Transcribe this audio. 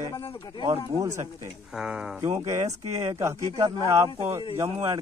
और भूल सकते हैं। हाँ। क्योंकि इसकी एक हकीकत में आपको जम्मू एंड।